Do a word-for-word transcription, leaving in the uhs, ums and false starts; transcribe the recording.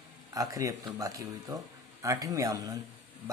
આખરી હપ્તો બાકી હોય તો આઠમી આમનોંધ.